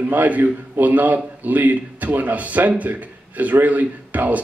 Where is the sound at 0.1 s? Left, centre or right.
Right.